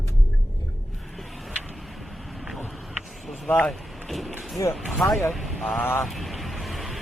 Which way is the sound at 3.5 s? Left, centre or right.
Left.